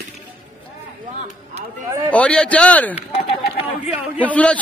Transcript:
और ये 4 खूबसूरत।